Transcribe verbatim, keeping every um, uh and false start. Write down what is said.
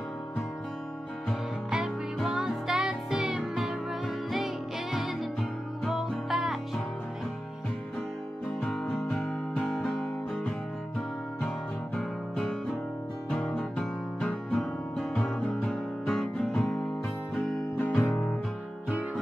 Everyone's dancing merrily in the new old-fashioned way. You.